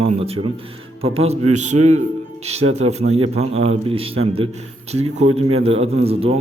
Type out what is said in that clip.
anlatıyorum. Papaz büyüsü kişiler tarafından yapılan ağır bir işlemdir. Çizgi koyduğum yerlere adınızı, doğum